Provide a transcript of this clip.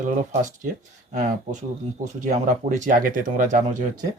হলো ফার্স্ট যে পশু পশু যে আমরা পড়েছি আগেতে, তোমরা জানো যে হচ্ছে।